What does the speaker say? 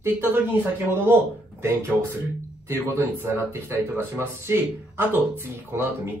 っていった時に先ほどの勉強をするっていうことにつながってきたりとかしますし、あと次この後3